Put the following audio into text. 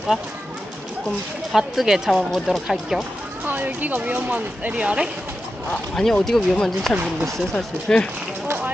조금 바뜨게 잡아보도록 할게요. 아, 여기가 위험한 area래? 아, 아니, 어디가 위험한지는 잘 모르겠어요, 사실. 어.